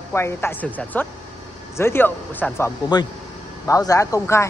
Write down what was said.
Quay tại xưởng sản xuất, giới thiệu sản phẩm của mình, báo giá công khai.